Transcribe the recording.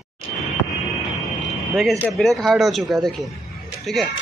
देखिए इसका break hard हो चुका है, देखिए, ठीक है।